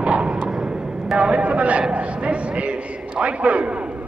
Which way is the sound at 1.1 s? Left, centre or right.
Right.